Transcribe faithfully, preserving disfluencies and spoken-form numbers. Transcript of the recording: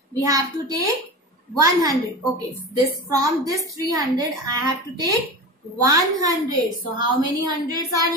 We have to take one hundred. Okay, this from this three hundred I have to take one hundred. So how many hundreds are